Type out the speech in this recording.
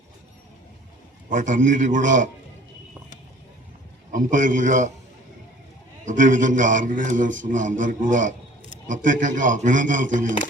వాటన్నిటి కూడా అంపైర్లుగా, అదేవిధంగా ఆర్గనైజర్స్ ఉన్న అందరికి కూడా ప్రత్యేకంగా అభినందనలు తెలియజేస్తున్నాను.